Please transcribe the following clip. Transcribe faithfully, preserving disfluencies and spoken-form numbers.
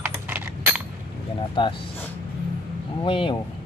Bagian atas. Wow.